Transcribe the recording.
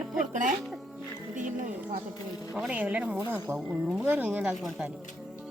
കൊടുക്കണേ ഇതിന്ന് പാത്രത്തിൽ. അവിടെ എല്ലാവരും മൂട് നോക്കുക, ഉറുമ്പ് കയറും ഇങ്ങനെ ഇതാക്കി കൊടുത്താൽ.